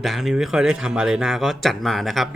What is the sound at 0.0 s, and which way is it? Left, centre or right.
Speech, centre.